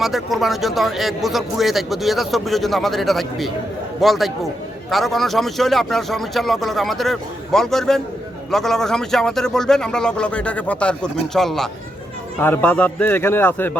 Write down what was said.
আমাদের কোরবানির জন্য এক বছর পুরো থাকবে, 2024 পর্যন্ত আমাদের এটা থাকবে, বল থাকবো। কারো কোনো সমস্যা হলে আপনার সমস্যার লগে লগে আমাদের বল করবেন, লগে লগে সমস্যা আমাদের বলবেন, আমরা লগে লগে এটাকে প্রত্যাহার করবো ইনশাল্লাহ। আর বাজার দিয়ে এখানে আছে।